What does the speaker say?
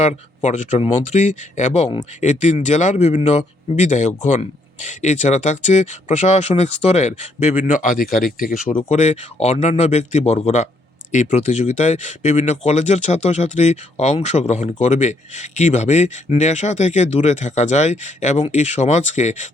পর্যটন মন্ত্রী এবং এই তিন জেলার বিভিন্ন বিধায়কগণ। এছাড়া থাকছে প্রশাসনিক স্তরের বিভিন্ন আধিকারিক থেকে শুরু করে অন্যান্য ব্যক্তিবর্গরা। এই প্রতিযোগিতায় বিভিন্ন কলেজের ছাত্রছাত্রী অংশগ্রহণ করবে। কিভাবে নেশা থেকে দূরে থাকা যায় এবং এই সমাজকে।